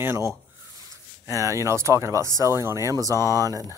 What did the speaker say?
Channel, and I was talking about selling on Amazon and